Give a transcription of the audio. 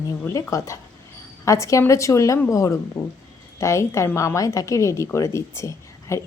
বলে কথা। আজকে আমরা চললাম বহরমপুর, তাই তার মামাই তাকে রেডি করে দিচ্ছে। আর